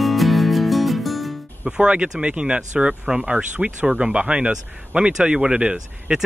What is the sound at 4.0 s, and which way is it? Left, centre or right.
Speech, right.